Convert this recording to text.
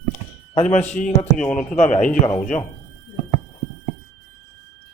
하지만 C 같은 경우는 to 다음에 ing가 나오죠.